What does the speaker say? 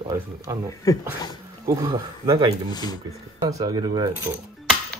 あれですね、ここが長いんで剥きにくいですけど、チャンスあげるぐらいだと。